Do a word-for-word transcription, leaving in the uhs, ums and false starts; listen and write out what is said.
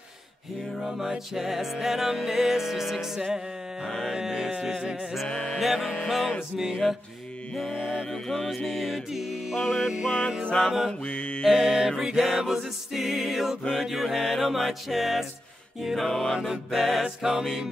Here on my chest, that I'm Mister Success. I'm Mister Success. Never close me a, never close me a deal. All at once I'm a wheel. Every gamble's a steal. Put your hand on my chest. You know I'm the best. Call me.